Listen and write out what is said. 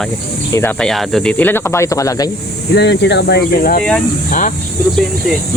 Ni Tatay Ado dito. Ilan ang kabayo itong alaga niyo? Ilan yung sila kabayo dyan lahat? Yan. Ha? Puro 20.